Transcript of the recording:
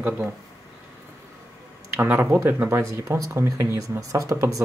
Году. Она работает на базе японского механизма с автоподзаводом.